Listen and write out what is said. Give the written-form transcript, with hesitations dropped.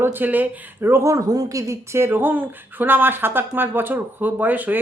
ছেলে রোহন হুমকি দিচ্ছে। রোহন সোনামা 7-8 মাস বছর বয়স হয়ে।